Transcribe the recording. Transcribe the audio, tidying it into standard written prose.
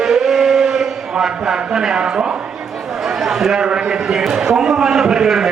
அடுத்த அர்ச்சனை ஆரம்பம். எல்லாரும் விளக்கேற்றிங்க. குங்குமத்தை.